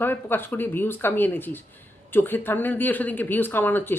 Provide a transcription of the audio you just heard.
প্রকাশ করিয়ে ভিউজ কামিয়ে এনেছিস, চোখের থাম্বনেল দিয়ে সেদিনকে ভিউজ কামানোর চেষ্টা।